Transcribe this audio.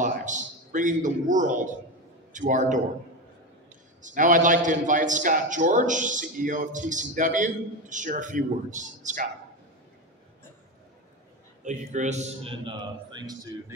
Lives, bringing the world to our door. So now I'd like to invite Scott George, CEO of TCW, to share a few words. Scott. Thank you, Chris, and thanks to